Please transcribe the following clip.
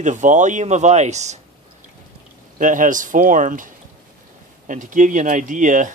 The volume of ice that has formed, and to give you an idea,